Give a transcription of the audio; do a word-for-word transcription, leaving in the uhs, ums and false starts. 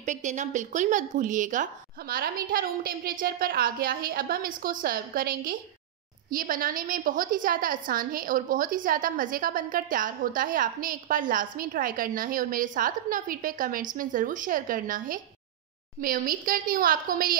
Feedback देना बिल्कुल मत भूलिएगा। हमारा मीठा रूम टेम्परेचर पर आ गया है। अब हम इसको सर्व करेंगे। ये बनाने में बहुत ही ज़्यादा आसान है और बहुत ही ज़्यादा मज़े का बनकर तैयार होता है। आपने एक बार लाजमी ट्राई करना है और मेरे साथ अपना फीडबैक कमेंट्स में ज़रूर शेयर करना है। मैं उम्मीद करती हूँ आपको मेरी।